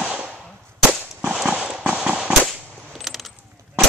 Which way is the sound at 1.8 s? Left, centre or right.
Right.